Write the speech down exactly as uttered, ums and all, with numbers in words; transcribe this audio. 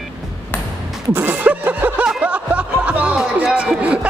Oh my God.